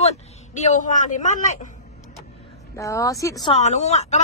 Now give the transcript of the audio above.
Luôn. Điều hòa thì mát lạnh. Đó, xịn sò đúng không ạ? Các